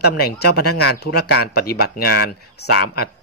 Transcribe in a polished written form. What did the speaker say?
ตำแหน่งเจ้าพนักงานธุรการปฏิบัติงาน 3 อัต